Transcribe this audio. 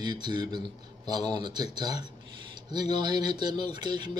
YouTube and follow on the TikTok. And then go ahead and hit that notification bell.